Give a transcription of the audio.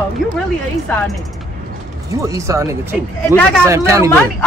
You really a East Side nigga. You a East Side nigga too. And I got a little money.